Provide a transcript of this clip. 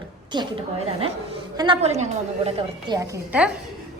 വൃത്തിയാക്കിയിട്ട് പോയതാണ്. എന്നാൽ പോലും ഞങ്ങളൊന്നും കൂടെ ഒക്കെ വൃത്തിയാക്കിയിട്ട്.